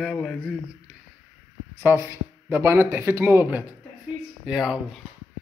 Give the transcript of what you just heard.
يلا زيد. صافي دابا أنا تعفيت من البيض. تعفيت. يلا.